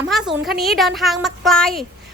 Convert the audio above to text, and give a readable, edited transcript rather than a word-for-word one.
350 คันนี้เดินทางมาไกล